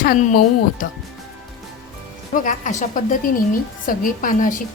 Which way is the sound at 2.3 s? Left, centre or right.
Left.